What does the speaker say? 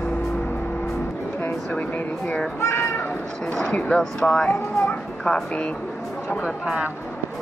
Okay, so we made it here to this cute little spot. Coffee, chocolate pain.